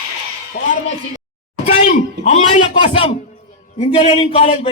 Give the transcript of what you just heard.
Pharmacy time అమ్మాయిల కోసం engineering college.